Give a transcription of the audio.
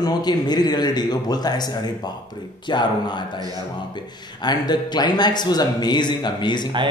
No कि मेरी reality, वो बोलता है ऐसे, अरे बाप रे क्या रोना आता है यार वहाँ पे। And the climax was amazing, amazing.